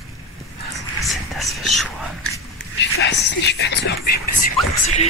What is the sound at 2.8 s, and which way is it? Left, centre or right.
Whispering, left.